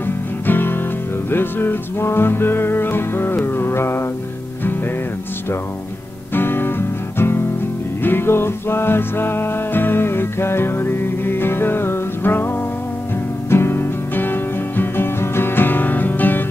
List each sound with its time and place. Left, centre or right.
0.0 s music: left
6.3 s music: left
13.5 s music: left